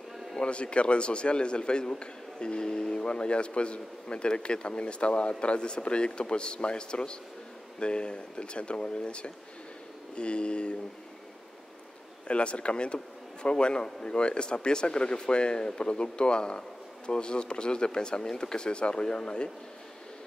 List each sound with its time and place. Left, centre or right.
0.4 s speech: left
12.3 s speech: left